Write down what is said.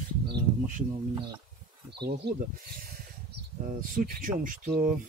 Машина у меня около года. Суть в чем, что